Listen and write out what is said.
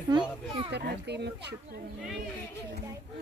Ինտերնետը իմը չի փորում։